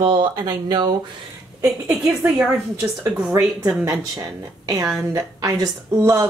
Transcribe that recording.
And I know it gives the yarn just a great dimension, and I just love